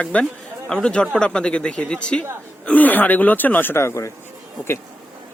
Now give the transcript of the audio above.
রাখবেন। আমি একটু ঝটপট আপনাদেরকে দেখিয়ে দিচ্ছি। আর এগুলো হচ্ছে 900 টাকা করে। ওকে।